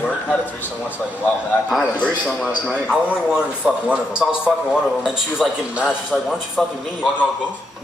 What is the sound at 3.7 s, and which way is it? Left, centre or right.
A man's voice, centre.